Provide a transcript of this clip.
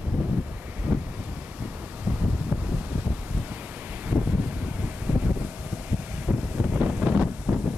(no speech)